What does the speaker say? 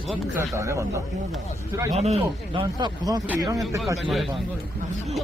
진짜 안 해봤나? 나는 딱 고등학교 1학년 때까지만 해봤는데.